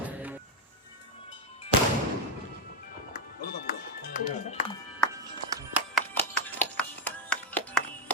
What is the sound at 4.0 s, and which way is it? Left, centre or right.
Music, left.